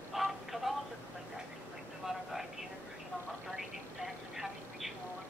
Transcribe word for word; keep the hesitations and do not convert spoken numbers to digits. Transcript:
Um, Catholicism is like that too. Like a lot of the ideas, you know, about burning incense and having rituals.